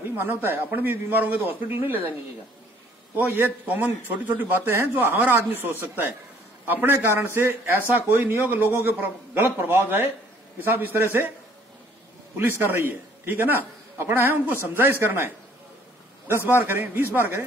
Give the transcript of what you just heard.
मानवता है, अपन भी बीमार होंगे तो हॉस्पिटल नहीं ले जाएंगे क्या? तो ये कॉमन छोटी छोटी बातें हैं जो हमारा आदमी सोच सकता है। अपने कारण से ऐसा कोई नहीं हो कि लोगों के गलत प्रभाव जाए कि साहब इस तरह से पुलिस कर रही है, ठीक है ना। अपना है उनको समझाइश करना है, 10 बार करें, 20 बार करें।